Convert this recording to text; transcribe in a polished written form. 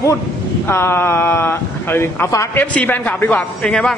พูด อะไรดีเอาฝาก FC แฟนคลับดีกว่าเป็นไงบ้าง